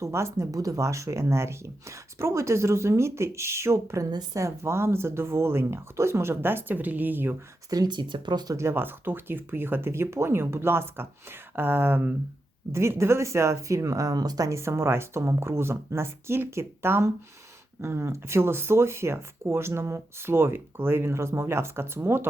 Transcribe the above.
У вас не буде вашої енергії. Спробуйте зрозуміти, що принесе вам задоволення. Хтось, може, вдасться в релігію. Стрільці, це просто для вас. Хто хотів поїхати в Японію, будь ласка. Дивилися фільм "Останній самурай" з Томом Крузом? Наскільки там філософія в кожному слові, коли він розмовляв з Кацумото.